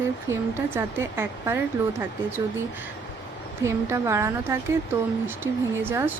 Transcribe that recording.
ফ্লেমটা যাতে একবারে লো থাকে, যদি ফ্লেমটা বাড়ানো থাকে তো মিষ্টি ভেঙে যাওয়ার।